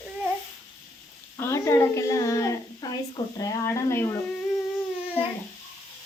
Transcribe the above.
ಆಟ ಆಡೋಕ್ಕೆಲ್ಲ ಟಾಯ್ಸ್ ಕೊಟ್ಟರೆ ಆಡಲ್ಲ ಇವಳು.